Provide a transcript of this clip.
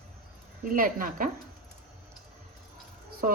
இல்லாட்டினாக்கா.